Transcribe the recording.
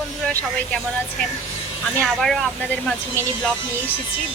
বন্ধুরা সবাই কেমন আছেন? আমি আবারও আপনাদের মাঝে মিনি ব্লগ নিয়ে এসেছি।